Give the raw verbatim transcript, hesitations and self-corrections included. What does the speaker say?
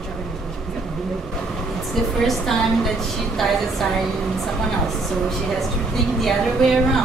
It's the first time that she ties a sari on someone else, so she has to think the other way around.